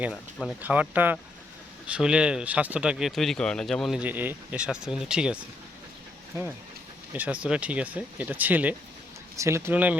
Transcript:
না, মানে খাবারটা শরীরে স্বাস্থ্যটাকে তৈরি করে না। যেমন এই যে এর স্বাস্থ্য কিন্তু ঠিক আছে, হ্যাঁ, এর স্বাস্থ্যটা ঠিক আছে। এটা ছেলের তুলনায়।